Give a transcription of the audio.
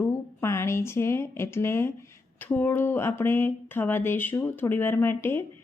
પાણી છે એટલે થોડું આપણે થવા દઈશું થોડીવાર માટે.